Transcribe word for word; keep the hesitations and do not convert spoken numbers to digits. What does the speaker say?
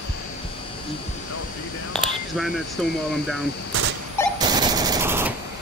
He's behind that stone wall. I'm down.